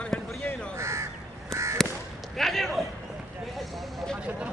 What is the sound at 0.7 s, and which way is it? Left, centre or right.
Crow, right.